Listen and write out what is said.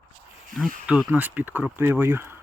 І тут у нас під кропивою.